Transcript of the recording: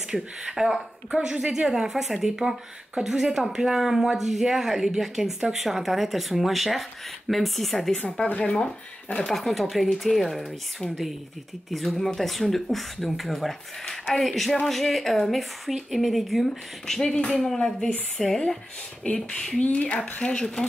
Alors, comme je vous ai dit la dernière fois, ça dépend. Quand vous êtes en plein mois d'hiver, les Birkenstock sur internet, elles sont moins chères, même si ça descend pas vraiment. Par contre, en plein été, ils sont des augmentations de ouf. Donc voilà. Allez, je vais ranger mes fruits et mes légumes. Je vais vider mon lave-vaisselle. Et puis après, je pense